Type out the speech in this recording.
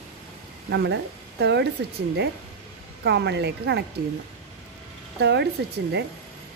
നമ്മൾ third സ്വിച്ചിന്റെ കോമണിലേക്ക് connect ചെയ്യുന്നു. Third സ്വിച്ചിന്റെ